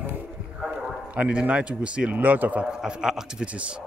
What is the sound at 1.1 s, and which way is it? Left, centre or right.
Speech, centre.